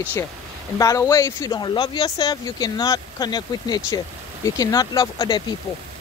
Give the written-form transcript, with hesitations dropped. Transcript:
Nature. And by the way, if you don't love yourself, you cannot connect with nature. You cannot love other people.